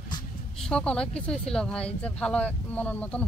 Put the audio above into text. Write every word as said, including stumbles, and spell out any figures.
শখ অনেক কিছুই ছিল ভাই, যে ভালো মনের মতন।